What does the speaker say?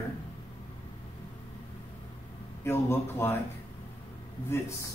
It'll look like this.